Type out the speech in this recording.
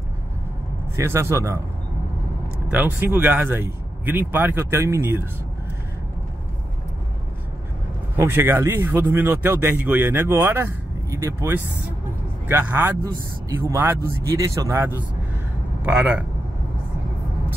Sensacional. Então, 5 garras aí. Green Park Hotel em Mineiros. Vamos chegar ali, vou dormir no Hotel 10 de Goiânia agora. E depois, garrados e rumados e direcionados para